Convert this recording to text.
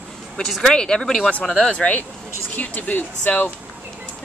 Which is great. Everybody wants one of those, right? Which is cute to boot. So.